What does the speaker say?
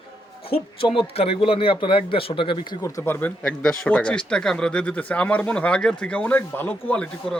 খুব চমৎকার, এগুলা নিয়ে আপনারা 100-150 টাকা বিক্রি করতে পারবেন। 100-150 টাকা। 25 টাকা আমরা দিয়ে দিতেছি। আমার মনে হয় আগের থেকে অনেক ভালো কোয়ালিটি করা।